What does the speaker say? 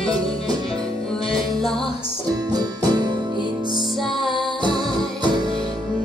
We're lost inside.